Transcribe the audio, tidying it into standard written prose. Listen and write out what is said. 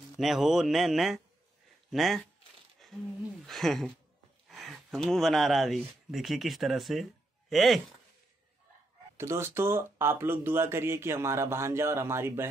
ने हो ने ने ने मुंह बना रहा अभी, देखिए किस तरह से। ए तो दोस्तों आप लोग दुआ करिए कि हमारा भांजा और हमारी बहन।